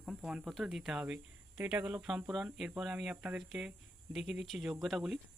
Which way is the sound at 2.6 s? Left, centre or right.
Centre.